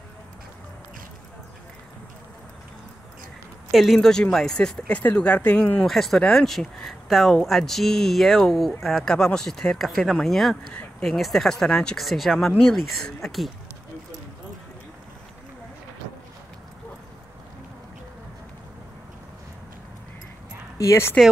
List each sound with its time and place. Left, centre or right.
3.7 s speech: centre
5.9 s speech: centre
20.7 s speech: left